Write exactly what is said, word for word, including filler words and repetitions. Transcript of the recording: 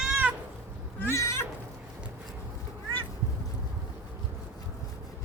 Hmm?